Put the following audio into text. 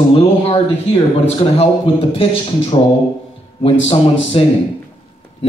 A little hard to hear, but it's going to help with the pitch control when someone's singing.